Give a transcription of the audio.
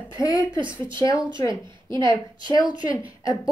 A purpose for children. You know, children are